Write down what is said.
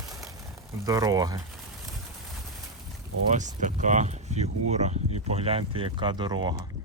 Дороги. Ось така фігура. І погляньте, яка дорога.